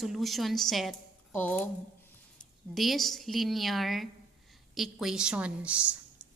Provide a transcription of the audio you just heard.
Solution set of these linear equations.